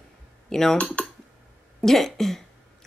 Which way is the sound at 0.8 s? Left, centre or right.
Left.